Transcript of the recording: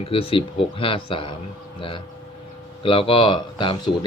คือ 10 6 5 3 นะ เราก็ตามสูตร